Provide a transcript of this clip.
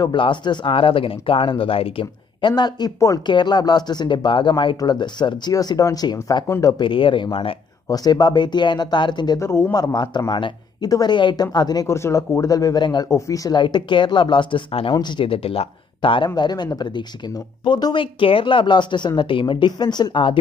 Blasters ആരാധകനും കാണുന്നതായിരിക്കും. എന്നാൽ ഇപ്പോൾ കേരള ബ്ലാസ്റ്റേഴ്സിന്റെ ഭാഗമായിട്ടുള്ളത് സെർജിയോ സിഡോൺച്ചയും ഫാക്കുണ്ടോ പെരിയേറയുമാണ്. ഹൊസേബ ബേത്തിയ എന്ന താരത്തിന്റെത് റൂമർ മാത്രമാണ്. ഇതുവരെയായിട്ടും അതിനെക്കുറിച്ചുള്ള കൂടുതൽ വിവരങ്ങൾ ഒഫീഷ്യലായിട്ട് കേരള ബ്ലാസ്റ്റേഴ്സ് അനൗൺസ് ചെയ്തിട്ടില്ല. താരം വരുമെന്ന് പ്രതീക്ഷിക്കുന്നു. പൊതുവെ കേരള ബ്ലാസ്റ്റേഴ്സ് എന്ന ടീം ഡിഫൻസിൽ